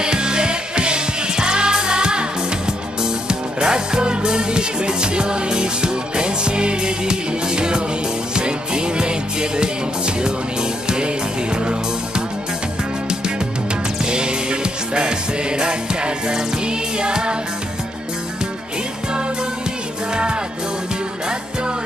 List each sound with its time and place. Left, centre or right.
0.0 s music: right
14.0 s music: right